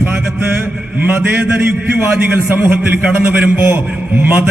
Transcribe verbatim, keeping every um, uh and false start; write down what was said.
ഭാഗത്ത് മതേതര യുക്തിവാദികൾ സമൂഹത്തിൽ കടന്നു വരുമ്പോ മത.